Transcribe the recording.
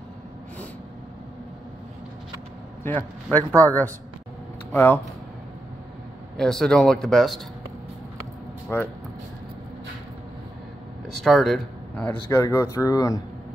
Yeah, making progress. Well, yes, it don't look the best, but it started. I just got to go through and